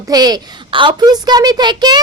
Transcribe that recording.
মধ্যে। অফিসগামী থেকে।